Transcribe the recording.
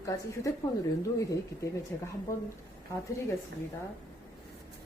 까지 휴대폰으로 연동이 되어 있기 때문에 제가 한번 봐드리겠습니다.